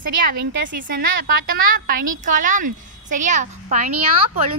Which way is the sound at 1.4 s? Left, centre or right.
Right.